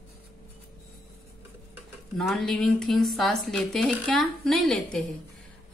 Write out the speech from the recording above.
Non living things सांस लेते हैं क्या? नहीं लेते हैं।